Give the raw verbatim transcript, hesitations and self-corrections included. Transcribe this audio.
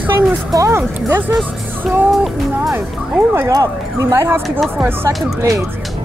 Same response. This is so nice. Oh my god. We might have to go for a second plate.